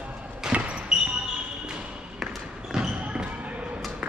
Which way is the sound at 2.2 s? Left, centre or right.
Centre.